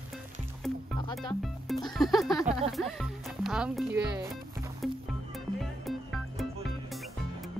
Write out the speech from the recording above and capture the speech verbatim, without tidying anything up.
나가자. 다음 기회에.